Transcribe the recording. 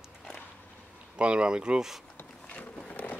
Panoramic roof.